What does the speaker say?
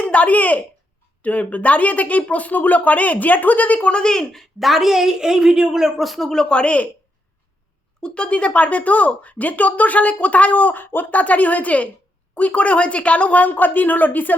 দাঁড়িয়ে দাঁড়িয়ে থেকে এই প্রশ্নগুলো করে, জেঠু যদি কোনোদিন দাঁড়িয়ে এই ভিডিওগুলোর প্রশ্নগুলো করে, উত্তর দিতে পারবে তো যে 14 সালে কোথায় ও অত্যাচারী হয়েছে, কী করে হয়েছে, কেন ভয়ঙ্কর দিন হলো ডিসেম্বর।